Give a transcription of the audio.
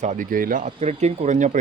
സാധിക്കുകയില്ല. അത്രയ്ക്കും കുറഞ്ഞ.